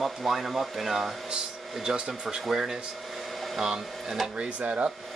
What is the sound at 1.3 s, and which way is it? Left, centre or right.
Speech, centre.